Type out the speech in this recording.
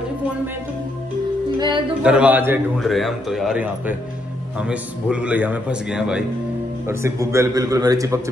Phone में तो मैं तो दरवाजे ढूंढ रहे हैं हम तो यार यहाँ पे, हम इस भूल भुलैया में फंस गए हैं भाई। और सिर्फ बुब्बेल बिल्कुल मेरे चिपक।